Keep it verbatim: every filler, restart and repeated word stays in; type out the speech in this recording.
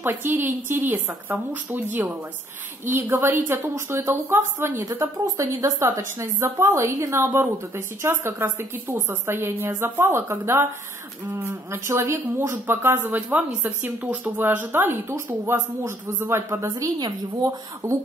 Потеря интереса к тому, что делалось. И говорить о том, что это лукавство, нет, это просто недостаточность запала или наоборот, это сейчас как раз-таки то состояние запала, когда человек может показывать вам не совсем то, что вы ожидали, и то, что у вас может вызывать подозрения в его лукавстве.